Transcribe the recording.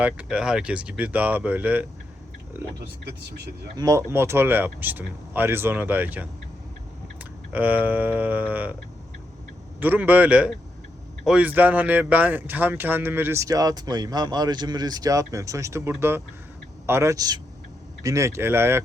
Herkes gibi daha böyle Motosiklet için bir şey diyeceğim. Motorla yapmıştım Arizona'dayken. Durum böyle. O yüzden hani ben hem kendimi riske atmayayım hem aracımı riske atmayayım. Sonuçta burada araç binek, el ayak.